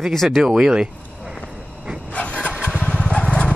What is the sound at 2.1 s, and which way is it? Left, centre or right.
Vehicle, left.